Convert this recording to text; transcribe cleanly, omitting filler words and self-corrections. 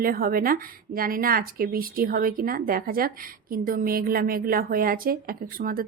হবে না। জানি না আজকে বৃষ্টি হবে কি না, দেখা যাক। কিন্তু মেঘলা মেঘলা হয়ে আছে, এক এক সময় তো।